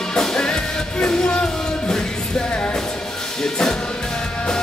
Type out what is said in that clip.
Everyone respect. You don't know.